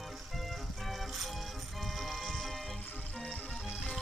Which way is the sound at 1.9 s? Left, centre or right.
Centre.